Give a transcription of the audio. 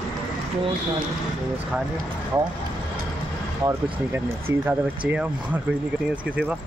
मोमोज खाने और कुछ नहीं करने, सीधे साधे बच्चे हैं हम, और कुछ नहीं करते हैं इसके सिवा।